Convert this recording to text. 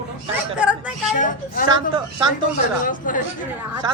नाही करत नाही काय. शांत शांत उभे राहा.